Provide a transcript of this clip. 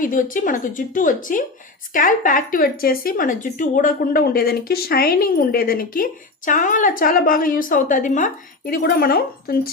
ఇది వచ్చి మనకు జుట్టు వచ్చి స్కాల్ప్ యాక్టివేట్ చేసి మన జుట్టు ఊడకుండా ఉండేదానికి, షైనింగ్ ఉండేదానికి చాలా చాలా బాగా యూస్ అవుతుంది మా. ఇది కూడా మనం తుంచి.